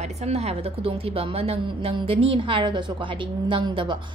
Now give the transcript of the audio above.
ꯍꯥꯏꯗꯤ ꯁꯝꯅ ꯍꯥꯏꯔꯕꯗ ꯈꯨꯗꯣꯡꯊꯤꯕ ꯑꯃ ꯅꯪꯒꯅꯤꯅ ꯍꯥꯏꯔꯒꯁꯨꯀꯣ, ꯍꯥꯏꯗꯤ ꯅꯪꯗꯕ꯫